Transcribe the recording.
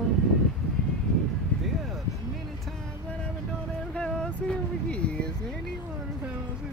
Yeah, many times that I've been doing that in Panama City for years. Anyone in Panama City.